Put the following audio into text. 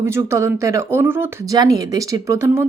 অভিযোগ তদন্তের অনুরোধ জানিয়ে দেশটির প্রধানমন্ত্রী।